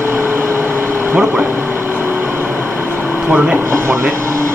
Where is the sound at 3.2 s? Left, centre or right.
Right.